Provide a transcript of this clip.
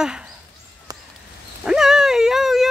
No, yo.